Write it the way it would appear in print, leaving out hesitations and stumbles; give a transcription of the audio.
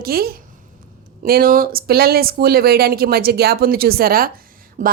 నేను పిల్లల్ని స్కూల్లో వేయడానికి మధ్య గ్యాప్ ఉంది చూసారా?